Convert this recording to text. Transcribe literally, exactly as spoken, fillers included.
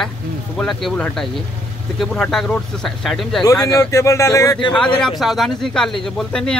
तो बोला केबल हटाइए, तो केबल हटा के रोड से साइड में जाएगा। रोज इन लोग केबल डालेगा, दिखा दे रहे, आप सावधानी से निकाल लीजिए, बोलते नहीं।